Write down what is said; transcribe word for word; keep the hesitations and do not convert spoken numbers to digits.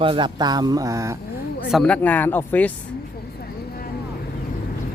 ประดับตามอ่าสำนักงานออฟฟิศ สงสัยงาน